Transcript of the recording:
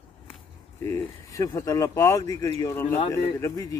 تے صفت اللہ پاک دی کریے اور اللہ تے اللہ دے نبی دی۔